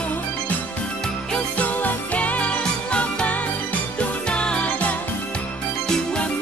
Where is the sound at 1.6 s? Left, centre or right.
Left.